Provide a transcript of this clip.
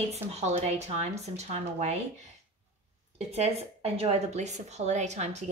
Need some holiday time, some time away. It says enjoy the bliss of holiday time together.